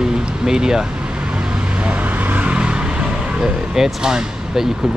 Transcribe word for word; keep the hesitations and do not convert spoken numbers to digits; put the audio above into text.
Media uh, uh, airtime that you could.